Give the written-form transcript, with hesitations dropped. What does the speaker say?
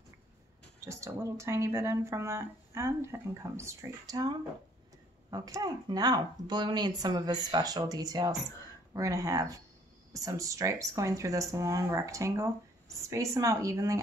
Just a little tiny bit in from that end and come straight down. Okay, now blue needs some of his special details. We're gonna have some stripes going through this long rectangle. Space them out evenly.